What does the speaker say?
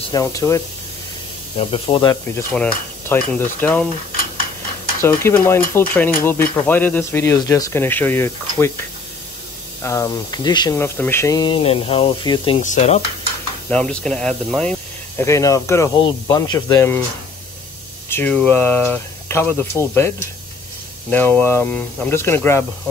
Now to it. Now before that, we just want to tighten this down. So keep in mind, full training will be provided. This video is just going to show you a quick condition of the machine and how a few things set up. Now I'm just going to add the knife. Okay, now I've got a whole bunch of them to cover the full bed. Now I'm just going to grab